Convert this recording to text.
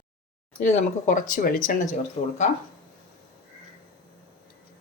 ഇതിൽ നമുക്ക് കുറച്ച് വെളിച്ചെണ്ണ ചേർത്ത് കൊടുക്കാം.